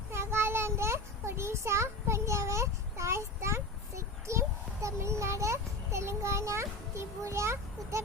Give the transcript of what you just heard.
Nagaland, Odisha, Punjab, Rajasthan, Sikkim, Tamil Nadu, Telangana, Tripura, Uttar.